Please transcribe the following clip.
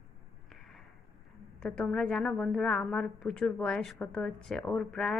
তো তোমরা জানো বন্ধুরা, আমার পুচুর বয়স কত হচ্ছে? ওর প্রায়